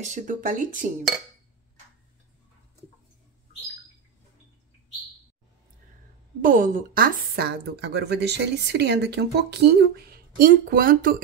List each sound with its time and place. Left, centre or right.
0.0 s speech: right
6.4 s a woman's voice: right